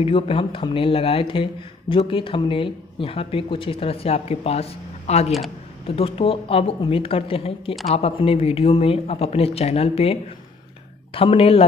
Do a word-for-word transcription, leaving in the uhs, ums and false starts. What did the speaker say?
Video पे हम thumbnail लगाए थे, जो कि थंबनेल यहाँ पे कुछ इस तरह से आपके पास आ गया। तो दोस्तों अब उम्मीद करते हैं कि आप अपने वीडियो में, आप अपने चैनल पे थंबनेल।